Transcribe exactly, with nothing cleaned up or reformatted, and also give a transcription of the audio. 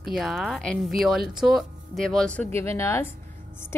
Yeah, and we also, they've also given us